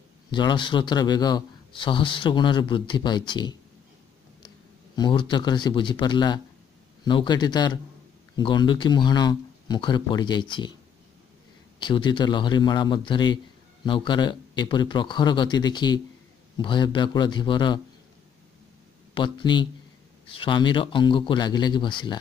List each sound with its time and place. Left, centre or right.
0.3 s a man's voice: centre
4.9 s a man's voice: centre
11.8 s a man's voice: centre
19.1 s a man's voice: centre